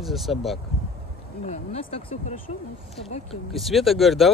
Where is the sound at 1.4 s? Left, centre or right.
Left.